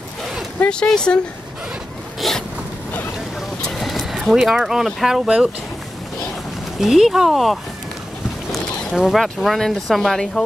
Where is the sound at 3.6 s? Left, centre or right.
Centre.